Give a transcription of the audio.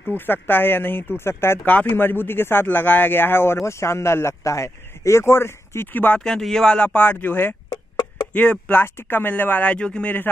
टूट सकता है या नहीं टूट सकता है। काफ़ी मजबूती के साथ लगाया गया है और बहुत शानदार लगता है। एक और चीज़ की बात करें तो ये वाला पार्ट जो है ये प्लास्टिक का मिलने वाला है, जो कि मेरे हिसाब